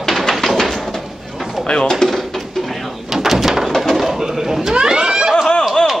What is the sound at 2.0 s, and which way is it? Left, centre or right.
Speech, left.